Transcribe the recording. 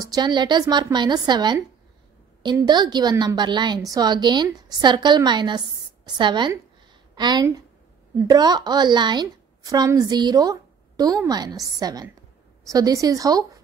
Question, let us mark -7 in the given number line. So again circle -7 and draw a line from 0 to -7. So this is how